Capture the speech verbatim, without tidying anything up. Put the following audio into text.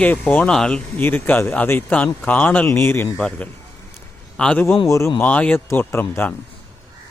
போனால் இருக்காது. அதைத்தான் கானல் நீர் என்பார்கள். அதுவும் ஒரு மாயத் தோற்றம்தான்.